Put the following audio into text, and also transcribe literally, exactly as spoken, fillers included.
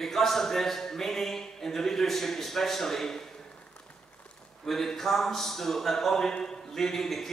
Because of this, many in the leadership, especially when it comes to not only leading the